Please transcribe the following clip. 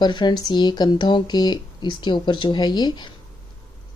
पर फ्रेंड्स ये कंधों के इसके ऊपर जो है ये।